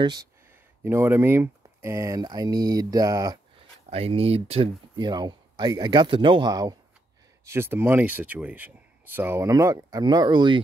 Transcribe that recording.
You know what I mean? And I need to, you know, I got the know-how. It's just the money situation. So, and I'm not really.